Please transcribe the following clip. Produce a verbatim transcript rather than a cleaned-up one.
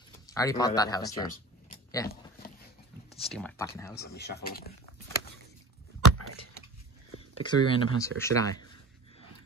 I already bought that house, though. That's yours. Yeah. Steal my fucking house. Let me shuffle. Alright. Pick three random houses, or should I?